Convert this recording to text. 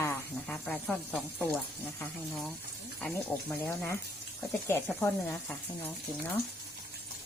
นะคะ ปลาช่อนสองตัวนะคะ ให้น้อง อันนี้อบมาแล้วนะ ก็จะแกะเฉพาะเนื้อค่ะ ให้น้องกินเนาะ